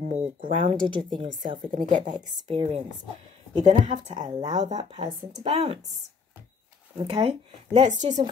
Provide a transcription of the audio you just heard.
More grounded within yourself. You're going to get that experience. You're going to have to allow that person to bounce. Okay, let's do some